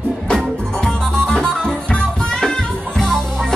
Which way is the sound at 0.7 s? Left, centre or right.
Centre.